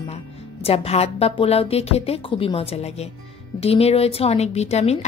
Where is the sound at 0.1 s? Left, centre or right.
Centre.